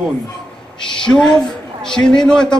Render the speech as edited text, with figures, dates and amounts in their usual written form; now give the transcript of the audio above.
שוב שינינו את